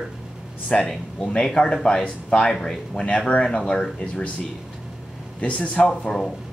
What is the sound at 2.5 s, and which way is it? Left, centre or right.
Speech, centre.